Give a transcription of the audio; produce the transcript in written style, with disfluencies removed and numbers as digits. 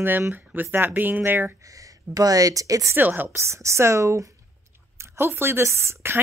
them with that being there, but it still helps. So hopefully this